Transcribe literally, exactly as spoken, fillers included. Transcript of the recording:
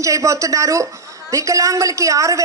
చేయబోతున్నారు. వికలాంగులకి ఆరు.